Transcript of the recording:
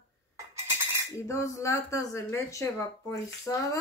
Y 2 latas de leche vaporizada.